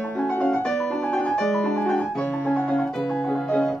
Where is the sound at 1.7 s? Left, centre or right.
Centre.